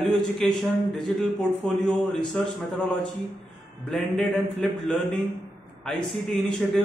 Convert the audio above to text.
Education, digital portfolio, research methodology, blended and flipped learning, ICT initiatives.